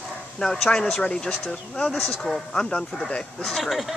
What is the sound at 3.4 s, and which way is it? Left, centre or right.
Speech, centre.